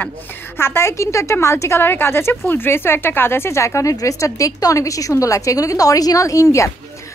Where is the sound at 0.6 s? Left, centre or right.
Left.